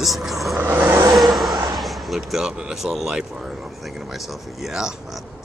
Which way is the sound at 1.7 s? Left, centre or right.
Centre.